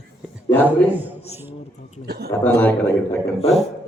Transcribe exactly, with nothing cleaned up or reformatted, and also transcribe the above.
ಯಾರ್ರಿ? ಕಥಾನಾಯಕರಾಗಿರ್ತಕ್ಕಂಥ.